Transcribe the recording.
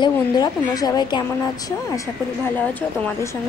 Hello বন্ধুরা, তোমরা সবাই কেমন আছো? আশা করি ভালো আছো। তোমাদের সঙ্গে।